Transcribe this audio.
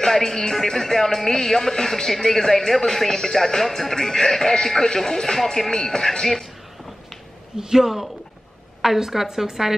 Body eating, if it's down to me, I'ma do some shit niggas ain't never seen, bitch. I jumped to three. Ashton Kutcher, who's punking me? Yo, I just got so excited.